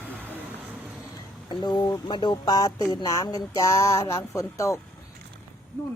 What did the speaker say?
มาดูปลาตื่นน้ำกันจ้า หลังฝนตก